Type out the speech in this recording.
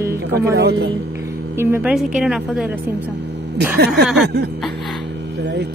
Como del... Y me parece que era una foto de los Simpsons. Pero ahí.